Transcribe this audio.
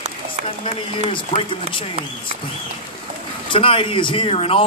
Spent many years breaking the chains, but tonight he is here in all.